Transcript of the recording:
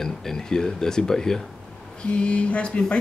And here, does he bite here? He has been biting.